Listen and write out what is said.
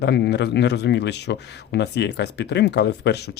Да, не розуміли, що у нас є якась підтримка, але в першу